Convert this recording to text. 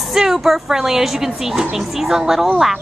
Super friendly, and as you can see, he thinks he's a little lap.